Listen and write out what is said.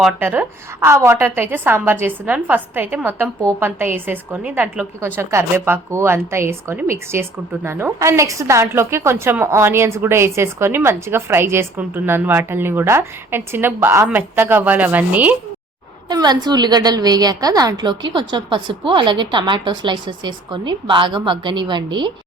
Water. ఆ వాటర్తో అయితే సాంబార్ చేస్తున్నాను. ఫస్ట్ అయితే మొత్తం పోపు అంతా వేసేసుకొని దాంట్లోకి కొంచెం కరివేపాకు అంతా వేసుకొని మిక్స్ చేసుకుంటున్నాను. అండ్ నెక్స్ట్ దాంట్లోకి కొంచెం ఆనియన్స్ కూడా వేసేసుకొని మంచిగా ఫ్రై చేసుకుంటున్నాను వాటిల్ని కూడా. అండ్ చిన్న బాగా మెత్తగా అవ్వాలి అవన్నీ. అండ్ వన్స్ ఉల్లిగడ్డలు వేగాక దాంట్లోకి కొంచెం పసుపు అలాగే టమాటో స్లైసెస్ వేసుకొని బాగా మగ్గనివ్వండి.